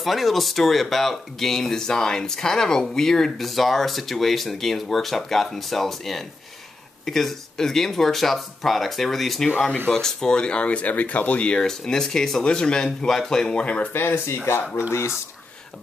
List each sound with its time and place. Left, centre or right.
0.0 s speech: centre; by 13.8 s left
13.9 s speech: left